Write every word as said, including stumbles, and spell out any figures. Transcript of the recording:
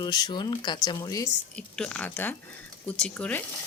রসুন, কাঁচামরিচ, একটু আদা কুচি করে।